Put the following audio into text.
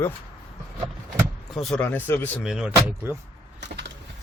콘솔 안에 서비스 매뉴얼 다 있고요.